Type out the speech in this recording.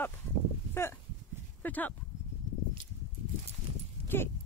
Up, foot, foot up. Get.